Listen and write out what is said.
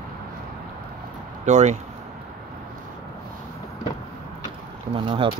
Dory. Come on, I'll help you.